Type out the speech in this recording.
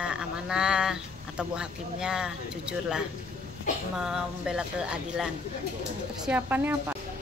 Amanah atau bu hakimnya jujurlah membela keadilan. Persiapannya apa?